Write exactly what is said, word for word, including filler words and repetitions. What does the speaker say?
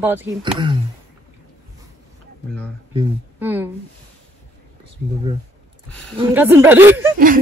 About him. Mila him. Hmm. Cousin brother. Cousin brother.